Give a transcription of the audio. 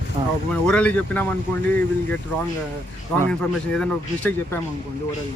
మనం ఓరల్లీ చెప్పినాం అనుకోండి, will get wrong information. ఏదైనా మిస్టేక్ చెప్పాము అనుకోండి ఓరల్లీ.